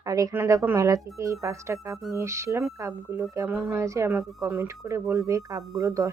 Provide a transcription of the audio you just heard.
আর এখানে দেখো মেলা থেকে এই 5টা কাপ নিয়ে এসেছিলাম। কাপগুলো কেমন হয়েছে আমাকে কমেন্ট করে বলবে। কাপগুলো 10।